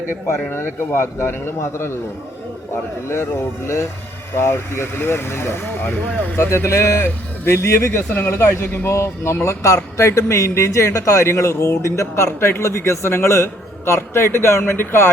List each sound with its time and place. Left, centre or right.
0.3 s speech: left
4.4 s speech: left